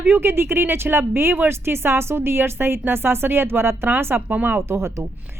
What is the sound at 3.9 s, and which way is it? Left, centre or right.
Speech, right.